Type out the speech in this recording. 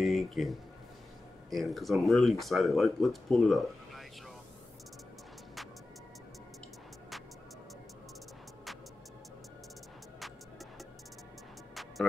And because I'm really excited. Like, let's pull it up.